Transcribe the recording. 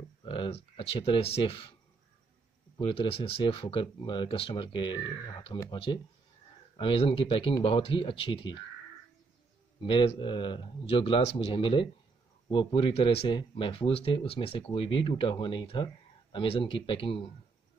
अच्छे तरह सेफ़, पूरी तरह से सेफ़ होकर कस्टमर के हाथों में पहुँचे। अमेज़न की पैकिंग बहुत ही अच्छी थी। मेरे जो ग्लास मुझे मिले वो पूरी तरह से महफूज थे, उसमें से कोई भी टूटा हुआ नहीं था। अमेज़न की पैकिंग।